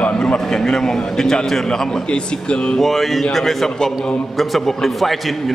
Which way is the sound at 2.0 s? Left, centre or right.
Left.